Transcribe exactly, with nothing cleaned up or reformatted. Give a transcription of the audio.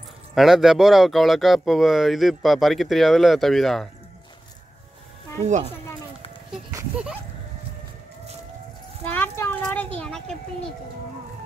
ஆனால் தெபோராவுக்கு அவ்வளோக்கா இப்போ இது ப பறிக்க தெரியாதுல்ல தவிதா? பூவா? வேறவங்களோட இது எனக்கு எப்படி தெரியும்?